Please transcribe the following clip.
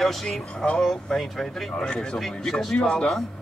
Josien, hallo, 1, 2, 3, 1, 2, 3, Wie komt hier vandaan?